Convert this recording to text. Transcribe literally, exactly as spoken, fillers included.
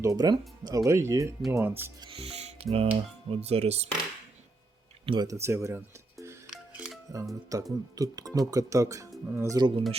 Добре, але є нюанс. А, от зараз давайте цей варіант. А, так, ну, тут кнопка так а, зроблена.